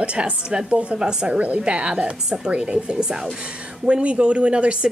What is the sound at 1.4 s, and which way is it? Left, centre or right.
A woman's voice, right.